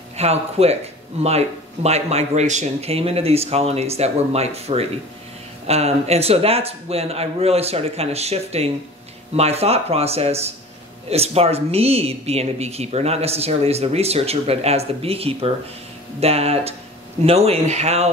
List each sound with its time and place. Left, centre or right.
0.2 s speech: right